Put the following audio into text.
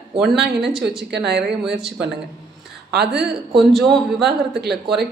ஒன்றா இணைச்சி வச்சுக்க நிறைய முயற்சி பண்ணுங்கள். அது கொஞ்சம் விவாகரத்துக்களை குறைக்கும்.